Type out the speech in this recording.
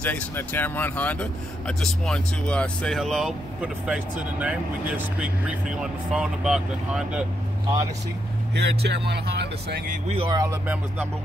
Jason at Tameron Honda. I just wanted to say hello, put a face to the name. We did speak briefly on the phone about the Honda Odyssey. Here at Tameron Honda, Sangi, we are Alabama's number